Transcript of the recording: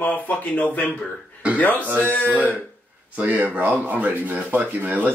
Motherfucking November. You know what I'm saying? So yeah, bro, I'm ready, man. Fuck it, man.